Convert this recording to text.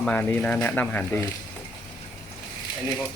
มาณนี้นะ แนะนำอาหารดี ไอ้นี่พวก